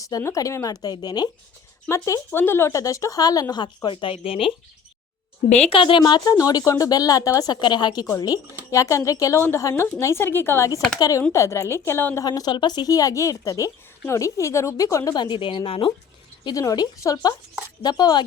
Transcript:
ಅದನ್ನು ಕಡಿಮೆ ಮಾಡ್ತಾ ಇದ್ದೇನೆ. ಮತ್ತು ಒಂದು ಲೋಟದಷ್ಟು ಹಾಲನ್ನು ಹಾಕಿಕೊಳ್ತಾ ಇದ್ದೇನೆ. ಬೇಕಾದರೆ ಮಾತ್ರ ನೋಡಿಕೊಂಡು ಬೆಲ್ಲ ಅಥವಾ ಸಕ್ಕರೆ ಹಾಕಿಕೊಳ್ಳಿ. ಯಾಕಂದರೆ ಕೆಲವೊಂದು ಹಣ್ಣು ನೈಸರ್ಗಿಕವಾಗಿ ಸಕ್ಕರೆ ಉಂಟು ಅದರಲ್ಲಿ, ಕೆಲವೊಂದು ಹಣ್ಣು ಸ್ವಲ್ಪ ಸಿಹಿಯಾಗಿಯೇ ಇರ್ತದೆ. ನೋಡಿ, ಈಗ ರುಬ್ಬಿಕೊಂಡು ಬಂದಿದ್ದೇನೆ ನಾನು. ಇದು ನೋಡಿ, ಸ್ವಲ್ಪ ದಪ್ಪವಾಗಿ.